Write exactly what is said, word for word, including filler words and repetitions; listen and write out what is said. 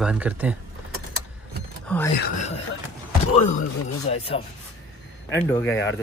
बंद करते हैं। हाय हाय हाय, ओए होए होए, साहब, एंड हो गया यार।